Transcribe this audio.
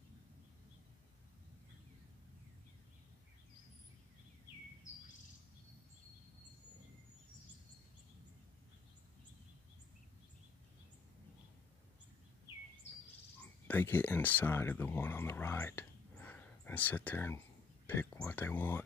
They get inside of the one on the right and sit there and pick what they want.